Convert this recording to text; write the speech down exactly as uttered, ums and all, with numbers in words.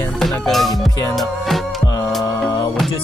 的那个影片了，呃，我就。